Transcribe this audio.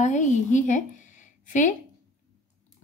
है, यही है। फिर।